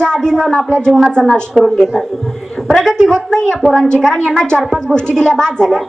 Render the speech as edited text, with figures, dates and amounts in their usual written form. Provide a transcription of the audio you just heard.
अधीन जाऊन आपल्या जीवनाचा नाश करून घेतात. प्रगती होत नाही या पोरांची, कारण यांना चार पाच गोष्टी दिल्या बाद झाल्या.